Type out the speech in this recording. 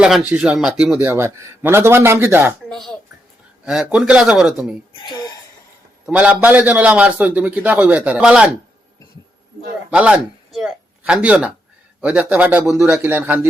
লাখান শিশু, আমি মাতিমু দে আবার। মনা, তোমার নাম কিতা? মেহেক। হ্যাঁ, কোন ক্লাসে পড়ো তুমি? তোমার আব্বালে যেন ওলা মারছইন, তুমি কিতা কইবা তারা? বালান? বালান? খান্দিও না। ওই দেখতে পাররা বন্ধুরা কিলান খান্দি।